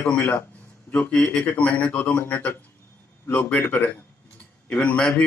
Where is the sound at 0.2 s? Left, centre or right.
Left.